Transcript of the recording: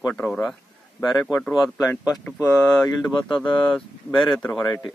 ಕೊಟ್ರು ಅವ್ರ. ಬೇರೆ ಕೊಟ್ಟರು ಅದು plant first yield ಬರ್ತದ ಬೇರೆ ಐತ್ರಿ ವೆರೈಟಿ.